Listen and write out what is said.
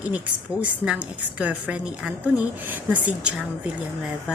Inexpose ng ex-girlfriend ni Anthony na si Jam Villanueva.